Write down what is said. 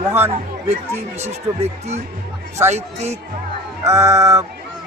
মহান ব্যক্তি, বিশিষ্ট ব্যক্তি, সাহিত্যিক।